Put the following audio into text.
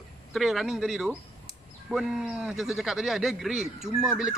Trail running tadi tu pun macam saya cakap tadi, ada grip. Cuma bila